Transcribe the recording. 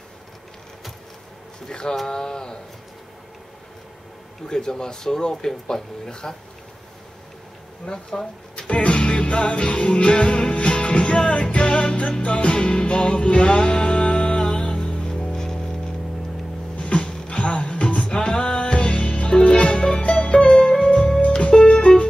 สวัสดีค่ะ ลูกเกดจะมาโซโล่เพลงปล่อยมือนะคะ นะคะ ในตาคู่นั้นคงยากเกินถ้าต้องบอกลา ผ่านสายตา